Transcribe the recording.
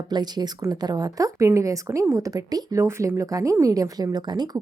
Apply చేసుకున్న తర్వాత పిండి వేసుకుని మూత పెట్టి లో ఫ్లేమ్ లో కానీ మీడియం ఫ్లేమ్ లో కానీ కుక్.